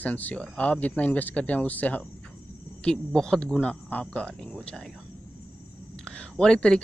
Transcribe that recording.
Sure आप जितना invest कर रहे हैं उससे कि बहुत गुना आपका अर्निंग हो जाएगा। और एक तरीका।